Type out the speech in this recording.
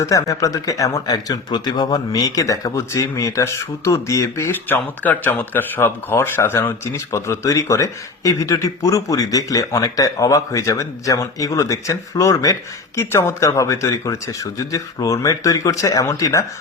আমি আপনাদেরকে এমন একজন প্রতিভাবান মেয়েকে দেখাবো যে মেয়েটা সুতো দিয়ে বেশ চমৎকার চমৎকার সব ঘর সাজানোর জিনিসপত্র তৈরি করে। এই ভিডিওটি পুরোপুরি দেখলে অনেকটাই অবাক হয়ে যাবেন। যেমন এগুলো দেখছেন ফ্লোর মেট, কি চমৎকার ভাবে তৈরি করেছে। শুধু যে ফ্লোর মেট তৈরি করছে এমনটি না,